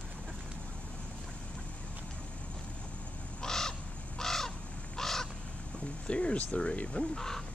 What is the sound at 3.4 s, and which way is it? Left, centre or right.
Crow, centre.